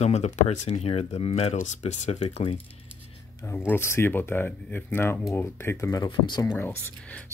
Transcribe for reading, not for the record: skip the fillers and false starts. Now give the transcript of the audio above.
Some of the parts in here, the metal specifically. We'll see about that. If not, we'll take the metal from somewhere else.